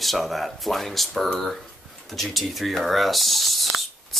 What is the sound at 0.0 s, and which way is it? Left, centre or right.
Speech, centre.